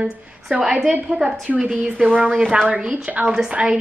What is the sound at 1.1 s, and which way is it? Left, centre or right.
A woman's voice, right.